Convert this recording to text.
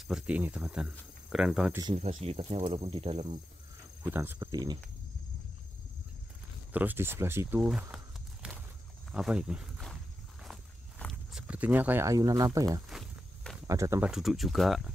Seperti ini teman-teman. Keren banget di sini fasilitasnya walaupun di dalam hutan seperti ini. Terus di sebelah situ apa ini? Sepertinya kayak ayunan apa ya? Ada tempat duduk juga.